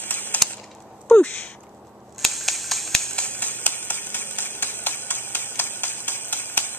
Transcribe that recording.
Boosh.